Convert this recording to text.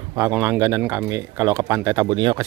Warung langganan kami kalau ke Pantai Tabunio ke